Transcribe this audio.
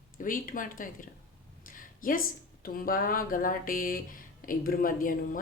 Weight ಮಾಡ್ತಾ ಇದ್ದೀರಾ. S, ತುಂಬ ಗಲಾಟೆ ಇಬ್ಬರ ಮಧ್ಯನೂ.